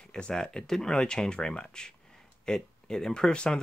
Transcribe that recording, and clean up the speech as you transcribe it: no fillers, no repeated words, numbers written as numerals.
is that it didn't really change very much. It improved some of